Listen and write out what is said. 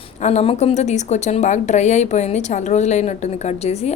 ఆ నమ్మకంతో తీసుకొచ్చాను. బాగా డ్రై అయిపోయింది, చాలా రోజులు అయినట్టుంది కట్ చేసి.